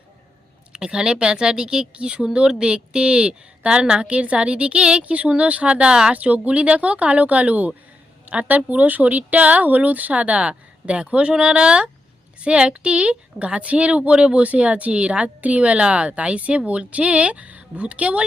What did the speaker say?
এখানে পেঁচাটিকে কি সুন্দর দেখতে, তার নাকের চারিদিকে কি সুন্দর সাদা, আর চোখগুলি দেখো কালো কালো, আর তার পুরো শরীরটা হলুদ সাদা। দেখো সোনারা, সে একটি গাছের উপরে বসে আছে রাত্রিবেলা, তাই সে বলছে ভূতকে বলে।